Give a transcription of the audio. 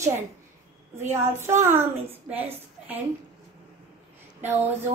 We also harm its best friend, the ozone.